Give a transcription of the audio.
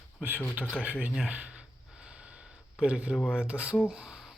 Ось така фігня перекриває тосол.